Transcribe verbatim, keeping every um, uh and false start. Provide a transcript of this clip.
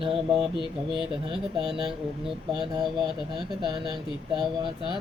ทาวา ภิกขเวตถาคตานังอุนุปปาทาวาตถาคตานังทิตาวาสา